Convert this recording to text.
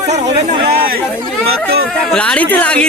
গাড়িতে লাগিয়ে।